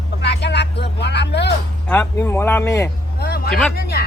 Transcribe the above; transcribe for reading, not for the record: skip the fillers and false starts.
บักลาจะรักเกิดหมอลำเลย ครับมีหมอลำมี เออหมอลำเนี่ย